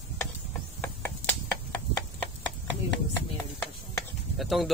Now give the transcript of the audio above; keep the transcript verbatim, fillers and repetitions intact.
May rosemary pa siya. Itong.